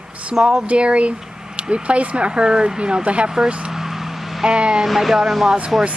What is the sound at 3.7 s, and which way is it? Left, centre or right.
Vehicle, centre.